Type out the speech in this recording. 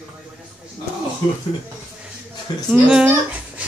Ne.